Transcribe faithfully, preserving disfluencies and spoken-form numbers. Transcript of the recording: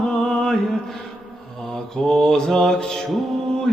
А козак чує.